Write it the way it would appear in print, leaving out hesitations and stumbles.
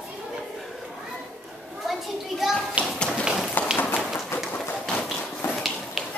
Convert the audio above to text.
1, 2, 3, go.